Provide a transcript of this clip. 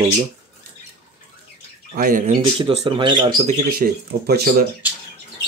Oldu. Aynen, öndeki dostlarım hayal, arkadaki de şey, o paçalı.